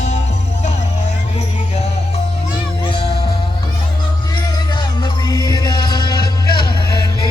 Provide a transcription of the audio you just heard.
ကလေးက မပီရာက။